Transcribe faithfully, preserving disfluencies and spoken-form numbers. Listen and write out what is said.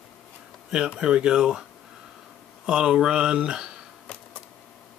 Yep, here we go. Auto run.